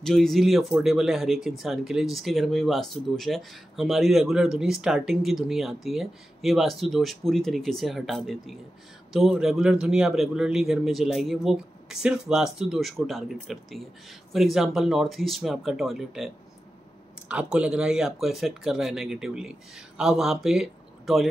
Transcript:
जो easily affordable है हर एक इंसान के लिए, जिसके घर में भी वास्तु दोष है। हमारी रेगुलर धुनी स्टार्टिंग की धुनी आती है, ये वास्तु दोष पूरी तरीके से हटा देती है। तो रेगुलर धुनी आप रेगुलरली घर में जलाइए, वो सिर्फ वास्तु दोष को टारगेट करती है। For example north east में आपका टॉयलेट है, आपको लग रहा है ये आपको इफेक्ट कर रहा है नेगेटिवली, आप वहाँ पे टॉयलेट।